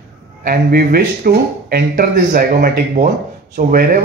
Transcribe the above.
And we wish to enter this zygomatic bone. So wherever